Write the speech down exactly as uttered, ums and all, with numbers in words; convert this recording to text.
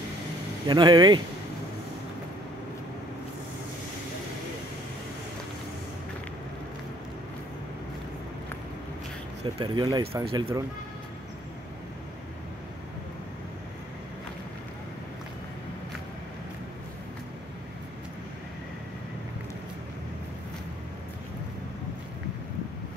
Ya no se ve. Se perdió en la distancia el dron.